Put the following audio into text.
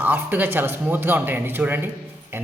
సాఫ్ట్గా చాలా స్మూత్గా ఉంటాయండి. చూడండి.